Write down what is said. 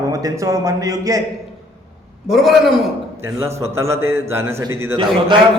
मग त्यांचं म्हणणं योग्य आहे. बरोबर आहे ना मग? त्यांना स्वतःला ते जाण्यासाठी तिथं ते लावलं. स्वतः.